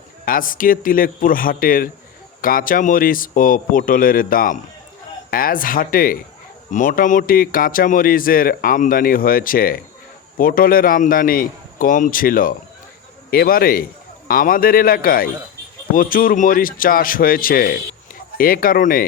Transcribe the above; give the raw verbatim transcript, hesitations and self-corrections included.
আজকে তিলকপুর হাটের কাঁচামরিচ ও পটলের দাম। আজ হাটে মোটামুটি কাঁচামরিচের আমদানি হয়েছে, পটলের আমদানি কম ছিল। এবারে আমাদের এলাকায় প্রচুর মরিচ চাষ হয়েছে, এ কারণে।